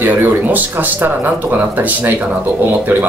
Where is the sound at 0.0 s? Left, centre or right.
Right.